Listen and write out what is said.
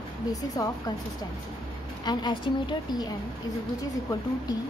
Basis of consistency. An estimator Tn is which is equal to T.